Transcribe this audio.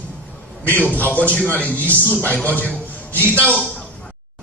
没有跑过去那里，移400多千，移到。